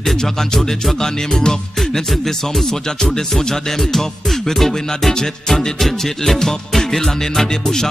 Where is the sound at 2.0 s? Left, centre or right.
Centre.